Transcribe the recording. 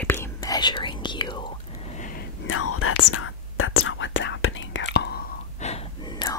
Be measuring you? No, that's not what's happening at all. No.